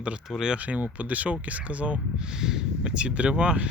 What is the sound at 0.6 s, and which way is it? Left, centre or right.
Speech, right.